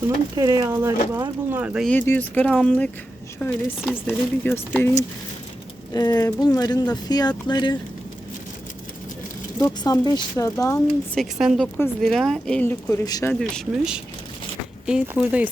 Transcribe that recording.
Bunun tereyağları var. Bunlar da 700 gramlık. Şöyle sizlere bir göstereyim. Bunların da fiyatları 95 liradan 89 lira 50 kuruşa düşmüş. Evet, burada.